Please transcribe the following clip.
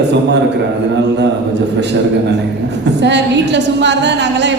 சும்மா இருக்கிறேன், அதனால தான் கொஞ்சம் ஃப்ரெஷ்ஷாக இருக்கேன்னு நினைக்கிறேன். சார், வீட்டில் சும்மா இருந்தால் நாங்களாம்.